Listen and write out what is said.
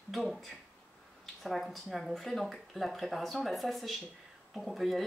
Donc, ça va continuer à gonfler, donc la préparation va s'assécher. Donc on peut y aller.